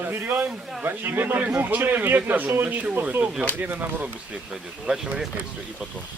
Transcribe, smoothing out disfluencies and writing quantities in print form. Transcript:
Проверяем именно двух человек, на что они способны. А время, наоборот, быстрее пройдет. Два человека, и все, и потом.